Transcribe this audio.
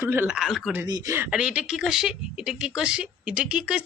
লাল করে দিই। আর এটা কি করছে, এটা কি করছে, এটা কি করছে?